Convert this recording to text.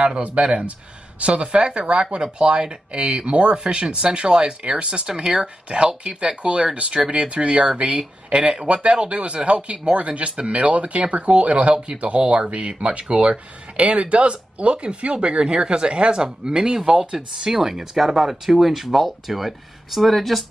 Out of those bed ends. So the fact that Rockwood applied a more efficient centralized air system here to help keep that cool air distributed through the RV, and what that'll do is it'll help keep more than just the middle of the camper cool, it'll help keep the whole RV much cooler. And it does look and feel bigger in here because it has a mini vaulted ceiling. It's got about a 2-inch vault to it, so that it just